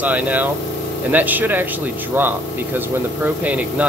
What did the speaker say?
now, and that should actually drop because when the propane ignites,